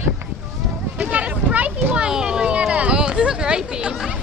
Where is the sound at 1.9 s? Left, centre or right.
Centre.